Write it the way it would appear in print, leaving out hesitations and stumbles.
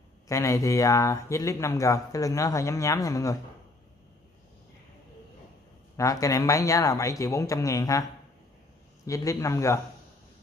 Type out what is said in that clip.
Cây này thì Z Flip 5G, cái lưng nó hơi nhám nhám nha mọi người. Đó, cây này em bán giá là 7.400.000 ha. Z Flip 5G.